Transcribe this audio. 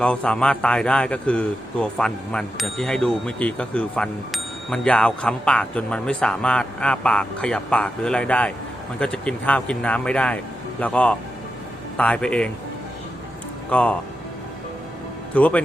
เราสามารถตายได้ก็คือตัวฟันของมัน อย่างที่ให้ดูเมื่อกี้ก็คือฟันมันยาวค้ำปากจนมันไม่สามารถอ้าปากขยับปากหรืออะไรได้ มันก็จะกินข้าวกินน้ำไม่ได้ แล้วก็ ตายไปเอง ก็ ถือว่าเป็น